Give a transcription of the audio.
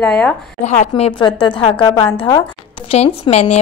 लाया और हाथ में व्रत धागा बांधा। फ्रेंड्स, मैंने।